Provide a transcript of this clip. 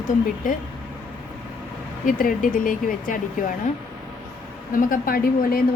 തുമ്പിട്ട് ഈ ത്രെഡ് ഇതിലേക്ക് വെച്ച് അടിക്കുവാണ്. നമുക്ക് ആ പടി പോലെ എന്ന്.